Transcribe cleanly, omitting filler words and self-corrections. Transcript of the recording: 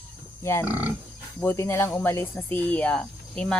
Yan. Buti na lang umalis na si Tima.